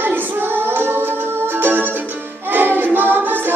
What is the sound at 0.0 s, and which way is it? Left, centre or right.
Child singing, right.